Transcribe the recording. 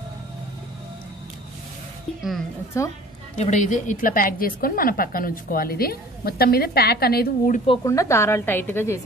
So ఇప్పుడు ఇది ఇట్లా ప్యాక్ చేసుకొని మనం పక్కన ఉంచుకోవాలి. ఇది మొత్తం మీద ప్యాక్ అనేది ఊడిపోకుండా దారాలు టైట్గా చేసి.